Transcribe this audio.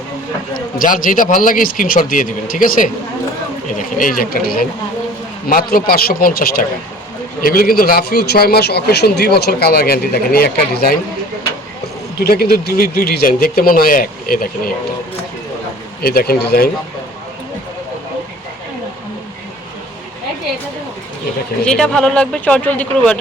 যার যেটা ভালো লাগে স্ক্রিনশট দিয়ে দিবেন, ঠিক আছে? এই দেখেন, এই যে একটা ডিজাইন, মাত্র 550 টাকা। এগুলো কিন্তু রাফিউ 6 মাস, অকেশন 2 বছর কালার গ্যারান্টি। দেখেন এই একটা ডিজাইন, দুটা কিন্তু দুই দুই ডিজাইন, দেখতে মনে হয় এক। এই দেখেন এই একটা, এই দেখেন ডিজাইন, এই দেখেন। যেটা ভালো লাগবে চটজলদি করে।